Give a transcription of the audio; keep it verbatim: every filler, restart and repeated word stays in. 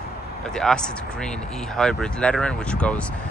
Of the acid green e-hybrid lettering, which goes